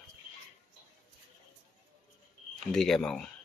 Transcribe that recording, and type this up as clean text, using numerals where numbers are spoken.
Endi kae mau?